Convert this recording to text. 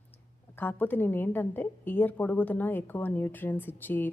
కాకపోతే నేను ఏంటంటే ఇయర్ పొడుగుతున్నా ఎక్కువ న్యూట్రియంట్స్ ఇచ్చి.